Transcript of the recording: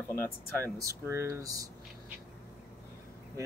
Careful not to tighten the screws. We